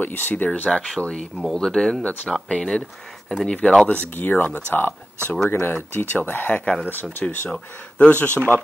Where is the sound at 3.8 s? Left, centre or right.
Left.